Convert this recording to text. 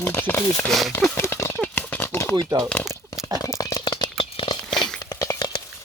Przykrywkę. Po chuj tam.